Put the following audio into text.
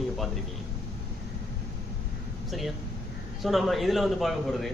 நீங்கள் பார்த்துருப்பீங்க, சரியா? ஸோ நம்ம இதில் வந்து பார்க்க போகிறது.